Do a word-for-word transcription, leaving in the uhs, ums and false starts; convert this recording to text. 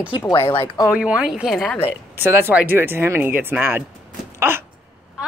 Keep away, like, oh, you want it? You can't have it. So that's why I do it to him and he gets mad. Ah!